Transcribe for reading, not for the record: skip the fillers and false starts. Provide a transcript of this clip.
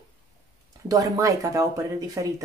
Doar Mike avea o părere diferită.